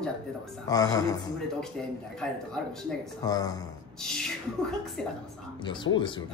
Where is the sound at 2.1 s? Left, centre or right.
Centre.